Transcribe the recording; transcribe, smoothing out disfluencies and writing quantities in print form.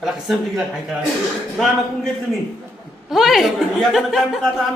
मला संपली गेला काय का नाना कोण घेतलं मी. होय. याकडं काय मग आता.